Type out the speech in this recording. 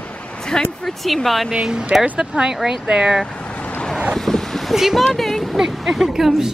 Time for team bonding. There's the pint right there. Team bonding. Here comes